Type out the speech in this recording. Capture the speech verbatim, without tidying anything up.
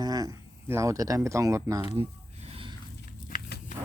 นะฮะเราจะได้ไม่ต้องรดน้ำ